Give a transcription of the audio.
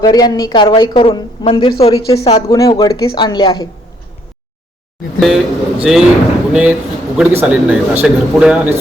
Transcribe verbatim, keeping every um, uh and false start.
यांनी कारवाई करून मंदिर चोरीचे सात गुन्हे उघडकीस आणले आहे. ते जे गुन्हे उघडकीस आलेले नाहीत, अशा घरफोड्या आणि.